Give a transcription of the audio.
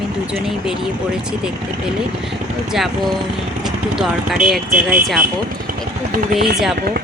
দুজনেই বেরিয়ে পড়েছি দেখতে পেলে। তো যাব একটু দরকারে এক জায়গায় যাব, একটু দূরেই যাব।